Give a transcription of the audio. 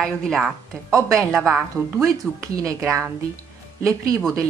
Di latte. Ho ben lavato due zucchine grandi, le privo del